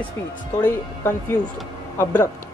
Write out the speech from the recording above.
Speech थोड़ी confused, abrupt.